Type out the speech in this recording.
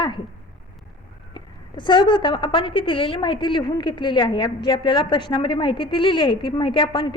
आहे. सर्वप्रथम आपण इथे दिलेली माहिती लिहून घेतलेली आहे. जी आपल्याला प्रश्नामध्ये माहिती दिलेली आहे ती माहिती आपण.